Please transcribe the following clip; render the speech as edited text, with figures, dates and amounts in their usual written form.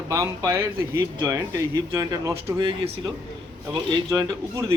বাম পায়ের যে হিপ জয়েন্ট, এই হিপ জয়েন্টটা নষ্ট হয়ে গিয়েছিল এবং এই জয়েন্টটা উপর দিকে।